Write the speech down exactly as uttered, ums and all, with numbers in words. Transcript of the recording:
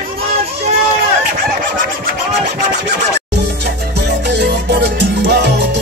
Por el tumbao.